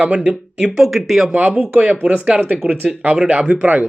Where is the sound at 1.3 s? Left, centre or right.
Right.